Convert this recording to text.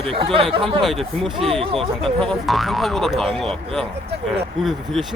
그 전에 캄파 이제 드모시 거 잠깐 타봤을 때 캄파보다 더 나은 것 같고요. 네. 그래서 되게.